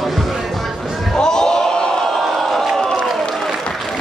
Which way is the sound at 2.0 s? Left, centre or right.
Centre.